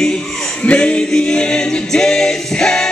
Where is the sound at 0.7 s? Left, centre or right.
Left.